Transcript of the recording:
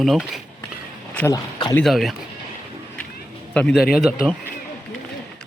चला खाली जाऊया. आता आम्ही दर्यात जातो.